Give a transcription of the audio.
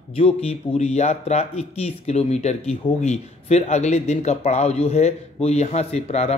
जो कि पूरी यात्रा 21 किलोमीटर की होगी। फिर अगले दिन का पड़ाव जो है वो यहाँ से प्रारंभ।